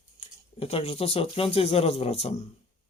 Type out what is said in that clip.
Także to sobie odkręcę i zaraz wracam.